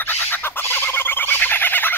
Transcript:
(no speech)